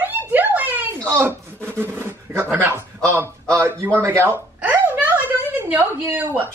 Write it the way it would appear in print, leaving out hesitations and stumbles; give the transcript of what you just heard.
What are you doing? Oh, I got my mouth. You want to make out? Oh, no, I don't even know you.